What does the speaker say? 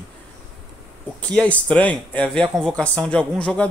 O que é estranho é ver a convocação de alguns jogadores.